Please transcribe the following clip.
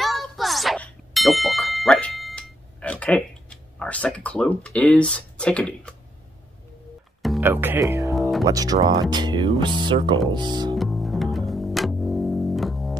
Notebook. Notebook, right. Okay, our second clue is Tickety. Okay, let's draw two circles.